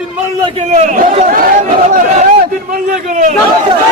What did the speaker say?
মাল্লা গেল, মাল্লা গেল।